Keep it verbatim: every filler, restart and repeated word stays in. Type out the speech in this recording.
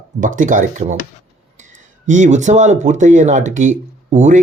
భక్తి కార్యక్రమం. ఈ ఉత్సవాలు పూర్తయ్యే నాటికి ఊరే.